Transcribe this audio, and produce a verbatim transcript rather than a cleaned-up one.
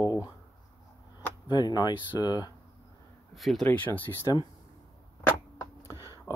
Very nice uh, filtration system.